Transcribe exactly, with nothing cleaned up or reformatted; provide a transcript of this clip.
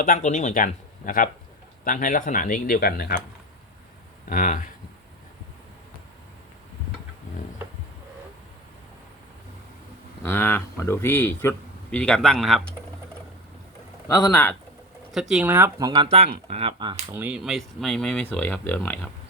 ตั้งตัวนี้เหมือนกันนะครับ ตั้งให้ลักษณะนี้เดียวกันนะครับ อ่า อ่า มาดูที่ชุดวิธีการตั้งนะครับ ลักษณะ ชัดจริงนะครับของการตั้งนะครับ อ่า ตรงนี้ไม่ไม่ไม่ไม่สวยครับ เดี๋ยวใหม่ครับ